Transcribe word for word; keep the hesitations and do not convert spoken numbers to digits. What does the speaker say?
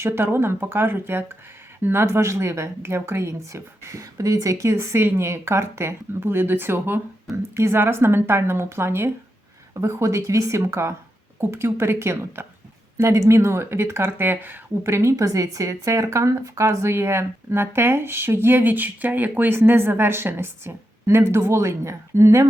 Що Таро нам покажуть як надважливе для українців. Подивіться, які сильні карти були до цього. І зараз на ментальному плані виходить вісімка кубків перекинута. На відміну від карти у прямій позиції, цей аркан вказує на те, що є відчуття якоїсь незавершеності, невдоволення, не.